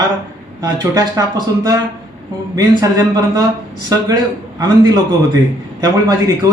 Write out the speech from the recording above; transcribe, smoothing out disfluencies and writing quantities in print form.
फार छोट्या स्टाफपासून तर मेन सर्जनपर्यंत सगळे आनंदी लोक होते. त्यामुळे माझी रिकव्हरी.